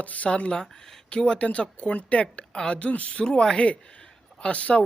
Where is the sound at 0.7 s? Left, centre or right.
Centre.